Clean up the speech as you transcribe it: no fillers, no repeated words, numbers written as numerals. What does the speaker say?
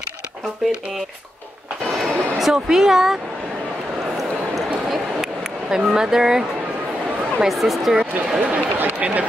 Outfit and Sophia, my mother, my sister.